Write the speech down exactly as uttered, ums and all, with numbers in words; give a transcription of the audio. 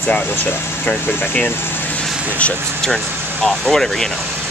Out, it'll shut off. Turn, put it back in, and it shuts, turns off, or whatever, you know.